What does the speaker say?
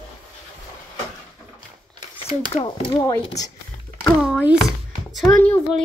So got right, guys, turn your volume.